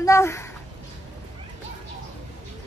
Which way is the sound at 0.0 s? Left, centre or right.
Centre.